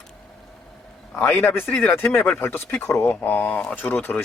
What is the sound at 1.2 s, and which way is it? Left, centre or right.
Speech, left.